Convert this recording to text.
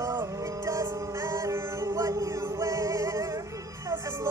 It doesn't matter what you wear, as